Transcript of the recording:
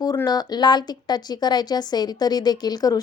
पूर्ण लाल तिखटाची करायची असेल तरी देखील करू.